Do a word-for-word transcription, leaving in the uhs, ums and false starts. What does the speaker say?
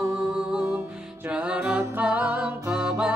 Жараткан.